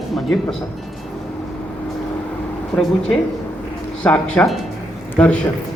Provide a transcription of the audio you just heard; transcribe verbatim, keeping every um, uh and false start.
म्हणजे प्रसाद, प्रभूचे साक्षात दर्शन.